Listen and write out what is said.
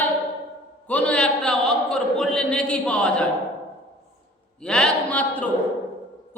কোনো একটা অক্ষর পড়লে নেকি পাওয়া যায়। একমাত্র।